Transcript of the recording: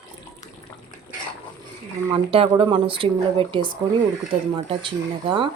మంట కూడా మనం స్టిమ్లో పెట్టేసుకొని ఉడుకుతుంది అన్నమాట చిన్నగా.